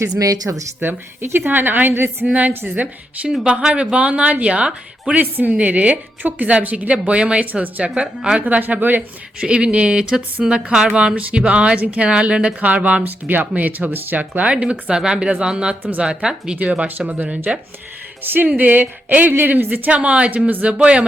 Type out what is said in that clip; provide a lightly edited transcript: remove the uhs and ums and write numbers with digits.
Çizmeye çalıştım. İki tane aynı resimden çizdim. Şimdi Bahar ve Banu Alya bu resimleri çok güzel bir şekilde boyamaya çalışacaklar. Arkadaşlar böyle şu evin çatısında kar varmış gibi, ağacın kenarlarında kar varmış gibi yapmaya çalışacaklar. Değil mi kızlar? Ben biraz anlattım zaten videoya başlamadan önce. Şimdi evlerimizi, çam ağacımızı boyamaya